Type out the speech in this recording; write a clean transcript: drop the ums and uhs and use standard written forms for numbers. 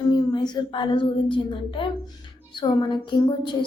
ఈ మైసూర్ ప్యాలెస్ గురించి ఏంటంటే, సో మన కింగ్ వచ్చేసి.